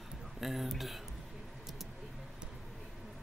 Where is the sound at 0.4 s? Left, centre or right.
Centre.